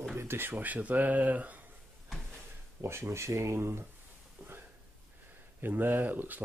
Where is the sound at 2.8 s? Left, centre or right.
Right.